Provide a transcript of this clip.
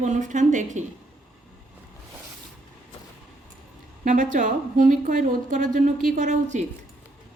অনুষ্ঠান দেখি। নাম্বার চ, ভূমিক্ষয় রোধ করার জন্য কি করা উচিত?